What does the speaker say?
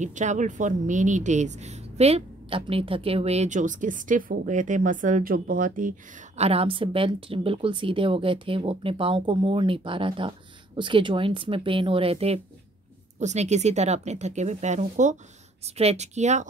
Travel for many days. फिर अपने थके हुए जो उसके स्टिफ हो गए थे मसल, जो बहुत ही आराम से बेंट बिल्कुल सीधे हो गए थे, वो अपने पाँव को मोड़ नहीं पा रहा था, उसके जॉइंट्स में पेन हो रहे थे। उसने किसी तरह अपने थके हुए पैरों को स्ट्रेच किया।